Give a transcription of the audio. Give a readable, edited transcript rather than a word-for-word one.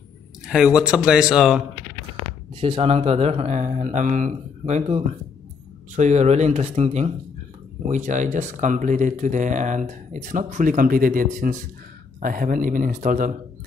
Hey, what's up guys? This is Anang Tadar and I'm going to show you a really interesting thing which I just completed today, and it's not fully completed yet since I haven't even installed the